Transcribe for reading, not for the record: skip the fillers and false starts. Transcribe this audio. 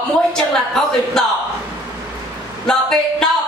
1 ចឹងលទ្ធផលគឺ10 ដល់ពេល10។